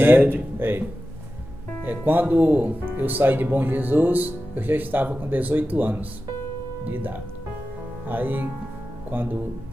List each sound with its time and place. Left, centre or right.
0.0 s speech: right
1.9 s speech: right